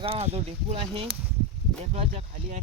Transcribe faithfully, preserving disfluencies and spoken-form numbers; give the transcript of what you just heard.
बघा, हा जो ढेकूळ आहे, ढेकळाच्या खाली आहे.